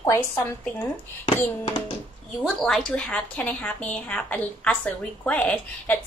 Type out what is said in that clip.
Request something in you would like to have, can I have, may I have as a request that.